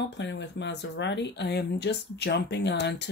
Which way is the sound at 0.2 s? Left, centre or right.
Left.